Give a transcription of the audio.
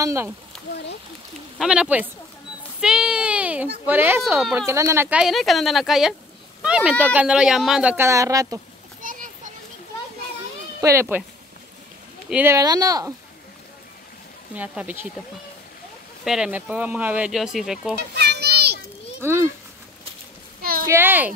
Andan. Vámonos pues. Sí, por eso, porque él anda en la calle, no es que anda en la calle. Ay, me toca andarlo llamando a cada rato. Puede pues. Y de verdad no. Mira, está bichito pues. Espérenme, pues vamos a ver yo si recojo. ¿Qué?